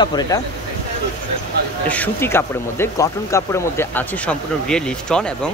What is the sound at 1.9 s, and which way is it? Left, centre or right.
Speech, centre.